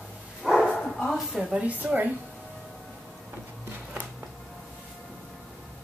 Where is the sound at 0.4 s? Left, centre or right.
Centre.